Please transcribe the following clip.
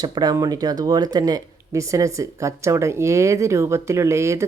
രക്ഷപ്പെടാൻ വേണ്ടിയിട്ടും അതുപോലെ തന്നെ ബിസിനസ്, കച്ചവടം, ഏത് രൂപത്തിലുള്ള ഏത്.